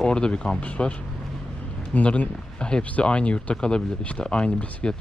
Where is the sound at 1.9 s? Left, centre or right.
Left.